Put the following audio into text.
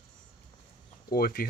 Or if you